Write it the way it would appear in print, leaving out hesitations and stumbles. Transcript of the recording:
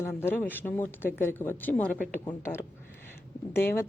అందరూ విష్ణుమూర్తి దగ్గరికి వచ్చి మొరపెట్టుకుంటారు. దేవత.